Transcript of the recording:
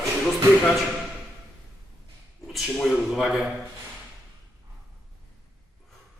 Się rozpychać. Utrzymuję równowagę.